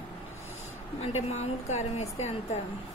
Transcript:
అంటే మామూలు కారం వేస్తే అంత.